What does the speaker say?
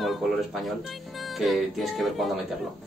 El color español, que tienes que ver cuándo meterlo.